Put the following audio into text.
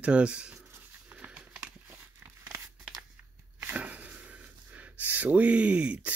Sweet.